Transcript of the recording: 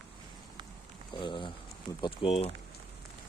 Випадково.